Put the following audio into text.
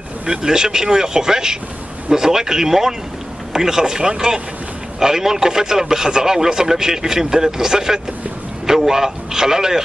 לשם שינוי החובש, הוא זורק רימון, פנחס פרנקו, הרימון קופץ עליו בחזרה, הוא לא שם לב שיש בפנים דלת נוספת, והוא החלל היחיד.